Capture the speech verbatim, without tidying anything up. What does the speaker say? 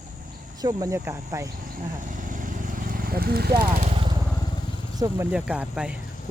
ชมบรรยากาศไปนะคะ สวัสดีจ้า ชมบรรยากาศไป